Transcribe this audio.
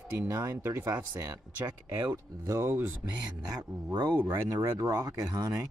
59.35 cent. Check out those, man, that road riding the Red Rocket, honey.